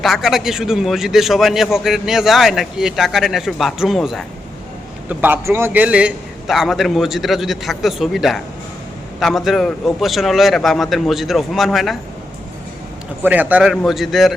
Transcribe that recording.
টাকাটা কি শুধু মসজিদে সবাই নিয়ে পকেটে নিয়ে যায়, নাকি এই টাকাটা নিয়ে শুধু বাথরুমও যায়? তো বাথরুমে গেলে তো আমাদের মসজিদরা যদি থাকতো ছবিটা, তা আমাদের উপাসনালয়ের বা আমাদের মসজিদের অপমান হয় না? পরে হেতারের মসজিদের।